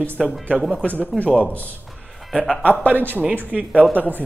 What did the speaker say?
Tem alguma coisa a ver com jogos. Aparentemente, o que ela está confirmando.